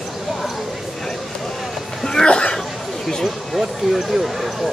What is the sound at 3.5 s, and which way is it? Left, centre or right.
Speech, centre.